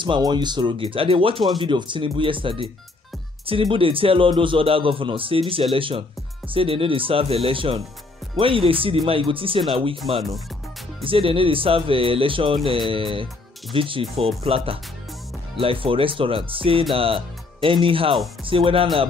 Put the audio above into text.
Man wan use surrogate. I dey watch one video of Tinubu yesterday. Tinubu dey tell all those other governors say this election, say they no dey serve election. When you dey see the man, you go think say na weak man o. He say they no dey serve election victory for platter, like for restaurant. Say na anyhow, say whether na.